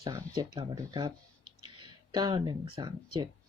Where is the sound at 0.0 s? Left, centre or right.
Centre.